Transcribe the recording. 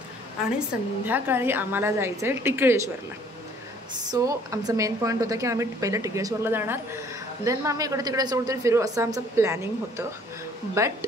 आणि संध्याकाळी आम्हाला जायचं आहे टिकळेश्वरला. सो आमचा मेन पॉईंट होता की आम्ही पहिलं टिकळेश्वरला जाणार, then मग आम्ही इकडे तिकडे असं कुठेतरी फिरू, असं आमचं प्लॅनिंग होतं. बट.